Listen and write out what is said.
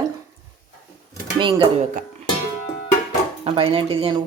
മീൻ കറി വെക്കാം. അപ്പം അതിനായിട്ട് ഞാൻ.